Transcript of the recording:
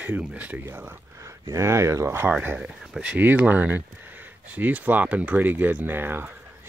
You, Mr. Yellow. Yeah, you're a little hard-headed, but she's learning. She's flopping pretty good now.